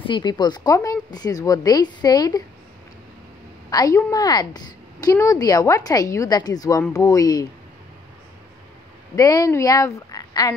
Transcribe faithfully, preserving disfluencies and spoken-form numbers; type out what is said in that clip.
See people's comment. This is what they said. Are you mad? Kinuthia, what are you? That is Wambui. Then we have an